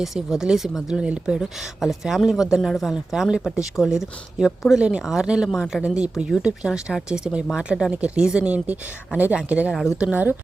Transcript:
వదిలేసి మధ్యలో వెళ్ళిపోయాడు. వాళ్ళ ఫ్యామిలీ వద్దన్నాడు, వాళ్ళ ఫ్యామిలీ పట్టించుకోలేదు. ఎప్పుడు లేని 6 నెలలు మాట్లాడింది. ఇప్పుడు YouTube channel start చేసి మరి మాట్లాడడానికి రీజన్ ఏంటి అనేది అంకిత గారు అడుగుతున్నారు.